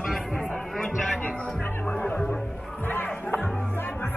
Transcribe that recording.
Own charges.